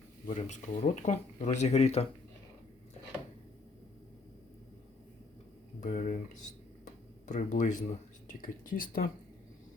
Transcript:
Беремо сковородку розігріта. Беремо приблизно стільки тіста.